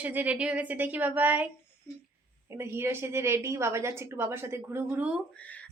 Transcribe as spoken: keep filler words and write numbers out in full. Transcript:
সেজে রেডি হয়ে গেছে, দেখি বাবাই একদম হিরো সেজে রেডি। বাবা যাচ্ছে একটু বাবার সাথে ঘুরু ঘুরু।